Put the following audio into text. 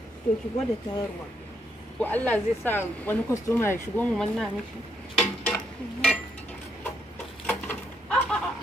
To ki gwada tayarwa. Ko Allah zai sa wani kwastoma ya shigo mu manna miki.